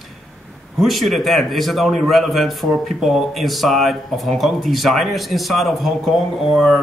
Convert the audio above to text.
Who should attend? Is it only relevant for people inside of Hong Kong, designers inside of Hong Kong, or